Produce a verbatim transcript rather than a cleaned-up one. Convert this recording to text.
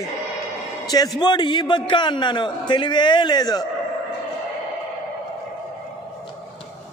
Chess board ఈ పక్క అన్నాను, తెలివే లేదు.